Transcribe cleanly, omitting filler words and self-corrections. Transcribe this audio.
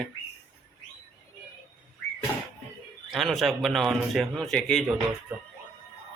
આનું શાક બનાવવાનું છે. શું છે કહેજો દોસ્તો.